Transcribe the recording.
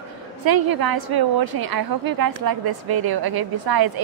Thank you guys for watching. I hope you guys like this video. Okay, besides,